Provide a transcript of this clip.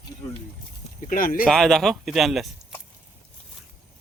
इकडे आणली. काय दाखव किती आणल्यास.